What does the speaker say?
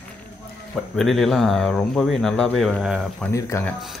But வெளியிலலாம் ரொம்பவே நல்லாவே பண்ணியிருக்காங்க.